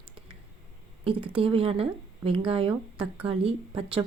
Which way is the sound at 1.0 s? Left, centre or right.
Centre.